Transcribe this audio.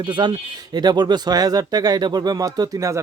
নিতে চান, এটা পড়বে 6000 টাকা, এটা পড়বে মাত্র 3000।